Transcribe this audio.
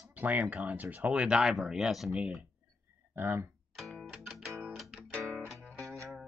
Playing concerts. Holy Diver, yes, indeed.